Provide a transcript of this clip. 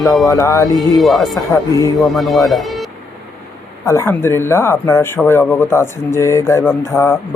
ওয়ালা আলিহি ওয়া আসহাবিহি ওয়া মান ওয়ালা। আলহামদুলিল্লাহ, আপনারা সবাই অবগত আছেন যে গাইবান্ধা।